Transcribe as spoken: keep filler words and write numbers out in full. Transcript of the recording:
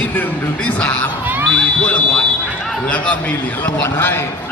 ที่หนึ่งถึงที่สามมีถ้วยรางวัล แล้วก็มีเหรียญรางวัลให้